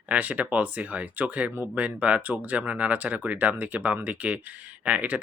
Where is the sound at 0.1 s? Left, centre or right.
Right.